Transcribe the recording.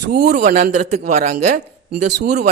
சூர் வனாந்திரத்துக்கு வராங்க. இந்த சூர்.